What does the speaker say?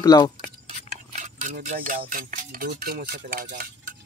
पिलाओ। विनोद भाई जाओ तुम दूध तुम मुझसे पिलाओ जाओ।